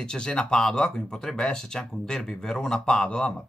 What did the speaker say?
Cesena-Padova, quindi potrebbe esserci anche un derby Verona-Padova, ma